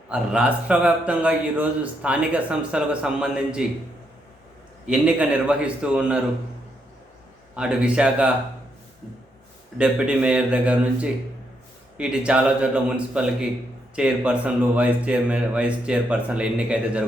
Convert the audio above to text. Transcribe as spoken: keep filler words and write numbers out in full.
రాష్ట్ర వ్యాప్తంగా ఈరోజు స్థానిక సంస్థలకు సంబంధించి ఎన్నిక నిర్వహిస్తూ ఉన్నారు. అటు విశాఖ డిప్యూటీ మేయర్ దగ్గర నుంచి ఇటు చాలా చోట్ల మున్సిపల్కి చైర్పర్సన్లు, vice chairman, vice చైర్పర్సన్ల ఎన్నిక అయితే జరుగుతుంది.